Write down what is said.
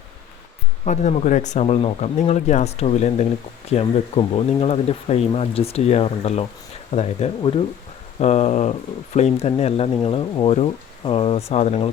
ആദ്യം നമുക്കൊരു എക്സാമ്പിൾ നോക്കാം. നിങ്ങൾ ഗ്യാസ് സ്റ്റൗവിൽ എന്തെങ്കിലും കുക്ക് ചെയ്യാൻ വെക്കുമ്പോൾ നിങ്ങളതിന്റെ ഫ്ലെയിം അഡ്ജസ്റ്റ് ചെയ്യാറുണ്ടല്ലോ. അതായത് ഒരു ഫ്ലെയിം തന്നെയല്ല നിങ്ങൾ ഓരോ സാധനങ്ങൾ.